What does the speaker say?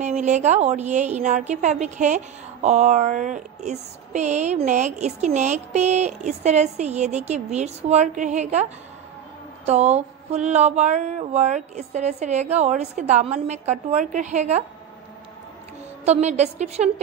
में मिलेगा और ये इनार के फैब्रिक है। और इस पे नेक, इसकी नेक पे इस तरह से ये देखिए बीड्स वर्क रहेगा, तो full over work इस तरह से रहेगा और इसके दामन में कट वर्क रहेगा। तो मैं डिस्क्रिप्शन।